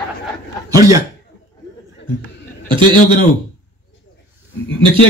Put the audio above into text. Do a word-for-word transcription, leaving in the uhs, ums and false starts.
Horia. Atĩ ĩyo ngĩna ũ? Nĩkĩ?